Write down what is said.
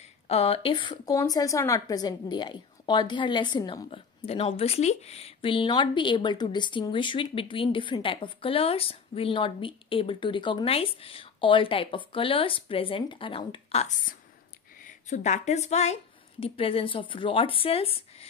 If cone cells are not present in the eye or they are less in number, then obviously we'll not be able to distinguish it between different type of colors, we'll not be able to recognize all type of colors present around us. So that is why the presence of rod cells